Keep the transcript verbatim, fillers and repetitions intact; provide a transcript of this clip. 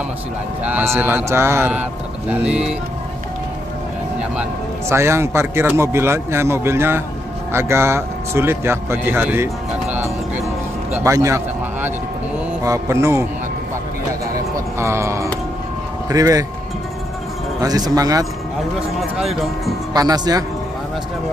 Masih lancar. Masih lancar. Terkendali, hmm. Ya, nyaman. Sayang parkiran mobilnya mobilnya agak sulit ya pagi ini, hari. Karena mungkin sudah banyak jamaah jadi penuh. Oh, penuh. Mengatur parkir agak repot. Uh, Priwe, masih semangat? Alhamdulillah semangat sekali dong. Panasnya? Panasnya luar.